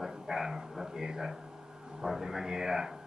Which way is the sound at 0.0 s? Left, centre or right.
Centre.